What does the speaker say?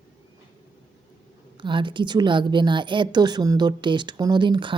আর কিছু লাগবে না, এত সুন্দর টেস্ট কোনো দিন।